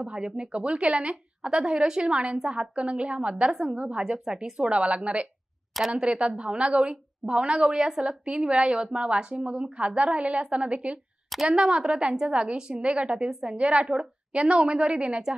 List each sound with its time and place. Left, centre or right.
0.0 s a woman's voice: centre
11.4 s a woman's voice: centre